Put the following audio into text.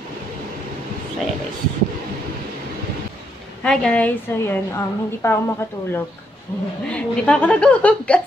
So, ayan guys. Hi guys! So yun, hindi pa ako makatulog. Hindi pa ako naghuhugas.